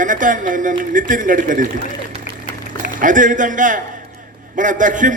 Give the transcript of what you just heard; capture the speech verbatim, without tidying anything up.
ఘనత నితిన్ గడ్కరీది. అదేవిధంగా మన దక్షిణ.